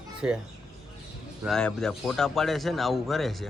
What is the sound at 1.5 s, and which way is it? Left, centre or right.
A man's voice, centre.